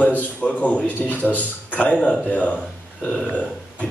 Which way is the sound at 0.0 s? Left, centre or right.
Left.